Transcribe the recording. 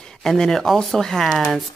And then it also has